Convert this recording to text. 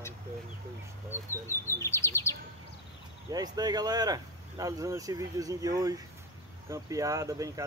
Não tem estoque, E é isso daí, galera. Finalizando esse videozinho de hoje. Campeada, bem.